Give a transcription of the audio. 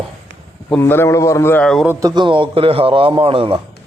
ഇപ്പൊ ഇന്നലെ നമ്മൾ പറഞ്ഞത് ഔറത്തേക്ക് നോക്കല് ഹറാമാണ് എന്നാ.